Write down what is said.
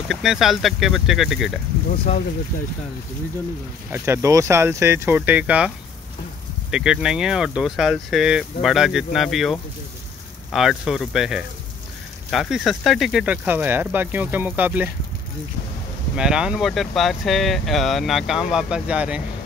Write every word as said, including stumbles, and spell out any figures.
कितने साल तक के बच्चे का टिकट है? दो साल से बच्चा स्टार्ट है, वीडियो नहीं बना। अच्छा, दो साल से छोटे का टिकट नहीं है और दो साल से बड़ा जितना भी हो आठ सौ रुपये है। काफ़ी सस्ता टिकट रखा हुआ है यार बाकियों के मुकाबले। मेहरान वाटर पार्क से नाकाम वापस जा रहे हैं।